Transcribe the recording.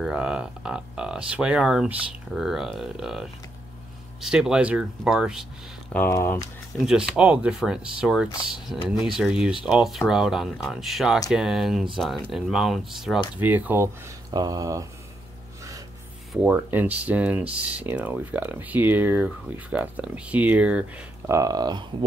Sway arms or stabilizer bars, and just all different sorts. And these are used all throughout on shock ends, and mounts throughout the vehicle. For instance, you know, we've got them here, we've got them here.